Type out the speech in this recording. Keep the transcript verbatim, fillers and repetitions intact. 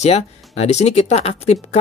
Ya. Nah, di sini kita aktifkan.